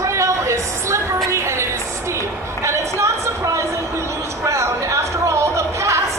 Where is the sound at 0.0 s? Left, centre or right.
Right.